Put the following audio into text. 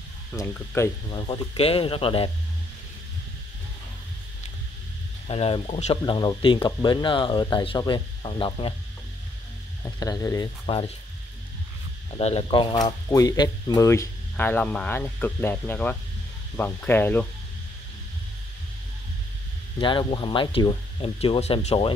Nhận cực kỳ và có thiết kế rất là đẹp. Đây là một con shop lần đầu tiên cập bến ở tại shop em Hoàng Đọc nha. Cái này để qua đi. Ở đây là con QS10 25 mã nha, cực đẹp nha các bác, vàng khè luôn. Giá nó cũng hầm mấy triệu, em chưa có xem sổ.